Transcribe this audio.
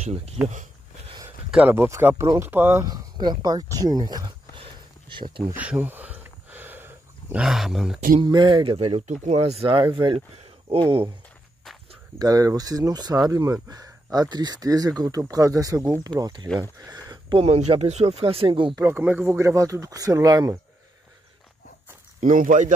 Aqui, ó. Cara, vou ficar pronto pra partir, né, cara? Deixar aqui no chão. Ah, mano, que merda, velho. Eu tô com azar, velho. Ô, galera, vocês não sabem, mano, a tristeza que eu tô por causa dessa GoPro, tá ligado? Pô, mano, já pensou eu ficar sem GoPro? Como é que eu vou gravar tudo com o celular, mano? Não vai dar.